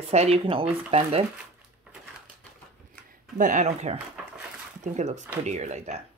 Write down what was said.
I said, you can always bend it, but I don't care. I think it looks prettier like that.